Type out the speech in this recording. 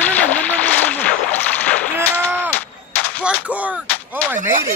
No, no, no, no, no, no, no. No! Parkour! Oh, I made it.